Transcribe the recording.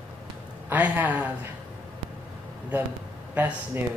I have the best news.